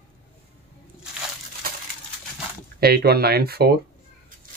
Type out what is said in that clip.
8194.